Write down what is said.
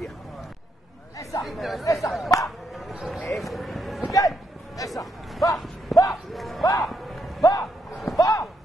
Esa, va. Ok, esa, va, va, va, va, va.